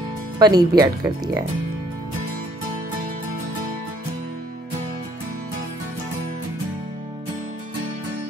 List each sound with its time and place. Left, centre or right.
0.4 s speech: centre